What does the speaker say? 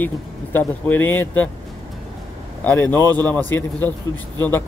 Pintada poeirenta, arenosa, lamacenta, substituição da